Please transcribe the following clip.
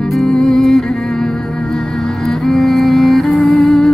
(no speech)